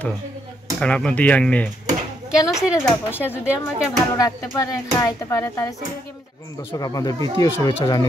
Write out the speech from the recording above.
তো কারণ আপনার তো ইয়াং মেয়ে। কেন ছেড়ে যাবো? সে যদি আমাকে ভালো রাখতে পারে, খাওয়াইতে পারে, তাহলে ছেড়ে কি আমি দর্শক, আপনাদের প্রীতি ও শুভেচ্ছা জানিয়ে।